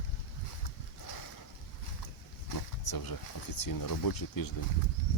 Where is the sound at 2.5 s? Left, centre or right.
Left.